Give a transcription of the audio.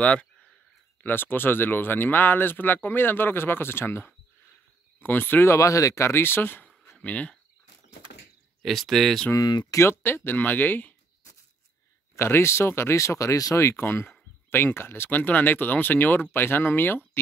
Guardar las cosas de los animales, pues la comida, todo lo que se va cosechando. Construido a base de carrizos, mire. Este es un quiote del maguey. Carrizo, carrizo, carrizo y con penca. Les cuento una anécdota. Un señor paisano mío,